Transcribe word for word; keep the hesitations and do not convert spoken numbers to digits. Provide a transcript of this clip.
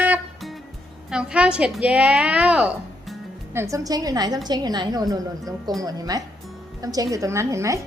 บ ทำข้าวเสร็จแล้ว นั่นส้มเช้งอยู่ไหนส้มเช้งอยู่ไหนโน่นโน่นโน่นตรงกรงโน่นเห็นไหม ส้มเช้งอยู่ตรงนั้นเห็นไหม